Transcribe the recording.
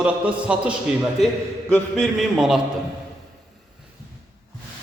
Kvadratda satış qiyməti 41 min manatdır.